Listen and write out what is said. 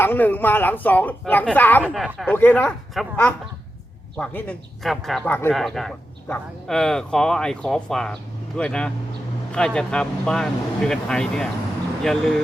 ลังหนึ่งมาหลังสองหลังสามโอเคนะ ครับ อ่ะ กวากนิดนึง ครับครับ กวากเลยกวาก ได้ กวาก เออขอฝากด้วยนะ ถ้าจะทำบ้านเรือนไทยเนี่ย อย่าลืม